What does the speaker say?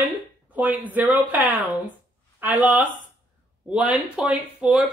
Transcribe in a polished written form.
1.0 pounds. I lost 1.4